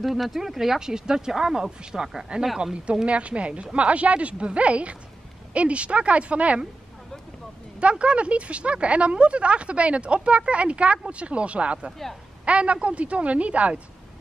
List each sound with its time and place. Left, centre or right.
0.0 s speech: centre; by 6.6 s right
7.9 s speech: right